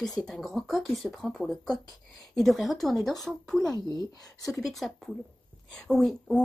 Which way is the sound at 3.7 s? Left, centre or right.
Left.